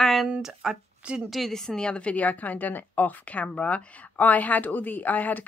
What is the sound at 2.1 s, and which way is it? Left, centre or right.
Speech, left.